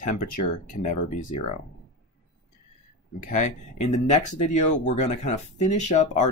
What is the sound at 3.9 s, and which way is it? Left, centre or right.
Speech, left.